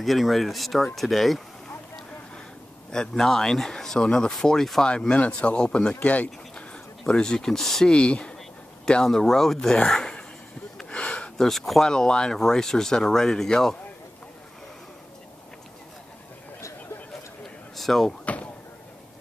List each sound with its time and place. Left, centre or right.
0.0 s speech: centre
2.9 s speech: centre
7.9 s speech: centre
10.8 s a sound: centre
11.4 s speech: centre
17.7 s door: centre
18.2 s a sound: left